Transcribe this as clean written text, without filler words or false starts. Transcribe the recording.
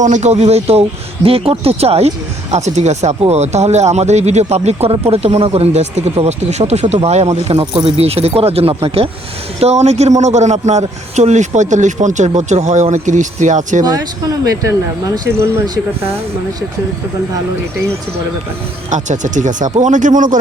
অনেকে অবিবাহিত বিয়ে করতে চাই। আচ্ছা ঠিক আছে আপু, তাহলে আমাদের এই ভিডিও পাবলিক করার পরে তো মনে করেন দেশ থেকে প্রবাস থেকে শত শত ভাই আমাদেরকে নক করবে বিয়ে শাদী করার জন্য আপনাকে। তো অনেকের মনে করেন আপনার 40, 45, 50 বছর হয়, অনেকের স্ত্রী আছে। বয়স কোনো ম্যাটার না, মানুষের মন মানসিকতা, মানুষের চরিত্রবান ভালো, এটাই হচ্ছে বড় ব্যাপার। আচ্ছা আচ্ছা ঠিক আছে আপু, অনেকে মনে করেন।